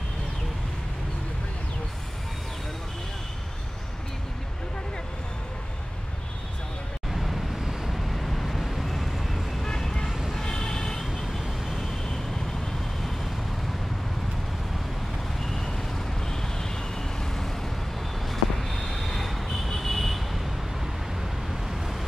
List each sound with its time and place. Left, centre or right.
7.1 s vehicle: centre
10.4 s vehicle: left
15.4 s vehicle: centre
18.3 s vehicle: centre